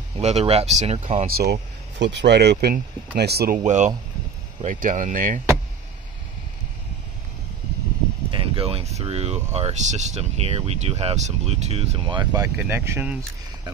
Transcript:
Leather wrap center console, flips right open, nice little well right down in there. And going through our system here, we do have some Bluetooth and Wi-Fi connections. And